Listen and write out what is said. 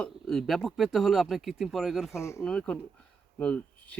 ব্যাপক পেতে হলে আপনি কৃত্রিম পরাগায়ন ফলনের।